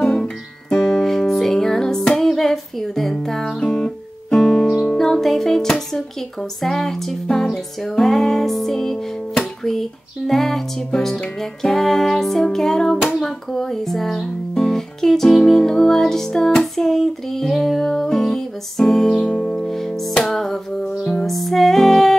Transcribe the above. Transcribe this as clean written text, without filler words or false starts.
100 anos sem ver fio dental. Não tem feitiço que conserte, fada SOS. Fico inerte, pois tu me aquece. Eu quero alguma coisa que diminua a distância entre eu e você. Só você.